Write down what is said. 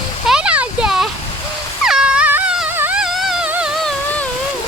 Herhalde.